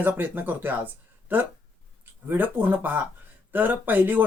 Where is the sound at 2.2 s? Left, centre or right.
Right.